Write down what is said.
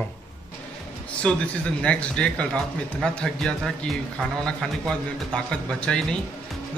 So this is the next day. कल रात में इतना थक गया था कि खाना वाना खाने के बाद मेरे पे ताकत बचा ही नहीं।